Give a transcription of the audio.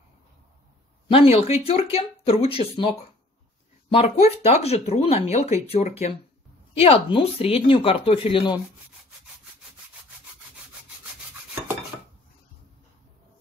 На мелкой терке тру чеснок. Морковь также тру на мелкой терке. И одну среднюю картофелину.